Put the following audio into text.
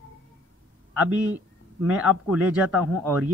अभी मैं आपको ले जाता हूँ और ये।